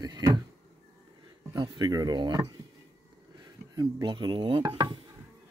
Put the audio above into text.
Here. I'll figure it all out and block it all up.